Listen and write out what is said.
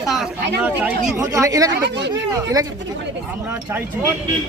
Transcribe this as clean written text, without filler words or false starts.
আমরা চাইছি।